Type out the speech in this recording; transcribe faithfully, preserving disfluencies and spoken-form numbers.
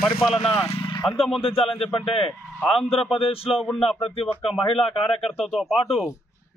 పరిపాలన అంతమొందించాలని చెప్పంటే ఆంధ్రప్రదేశ్లో ఉన్న ప్రతి ఒక్క మహిళా కార్యకర్తతో పాటు.